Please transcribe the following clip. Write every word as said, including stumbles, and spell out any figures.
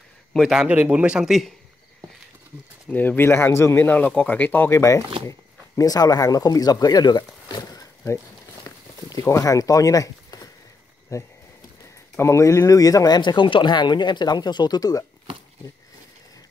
mười tám cho đến bốn mươi xăng ti mét. Vì là hàng rừng nên là có cả cái to cái bé. Đấy. Miễn sao là hàng nó không bị dập gãy là được ạ. Đấy. Thì có hàng to như này. Đấy. Và mọi người lưu ý rằng là em sẽ không chọn hàng nữa nhưng em sẽ đóng theo số thứ tự ạ.